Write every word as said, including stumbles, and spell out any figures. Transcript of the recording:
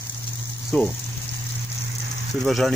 So. Es wird wahrscheinlich